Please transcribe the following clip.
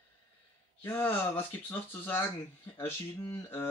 Ja, was gibt's noch zu sagen? Erschienen.